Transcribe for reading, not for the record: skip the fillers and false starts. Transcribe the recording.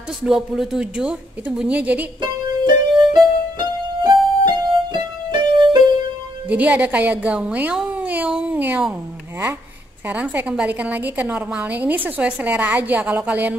127 itu bunyinya jadi ada kayak gong ngeong ngeong ngeong ya. Sekarang saya kembalikan lagi ke normalnya. Ini sesuai selera aja. Kalau kalian